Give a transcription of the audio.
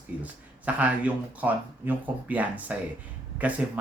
Skills. Saka yung kumpiyansa eh. Kasi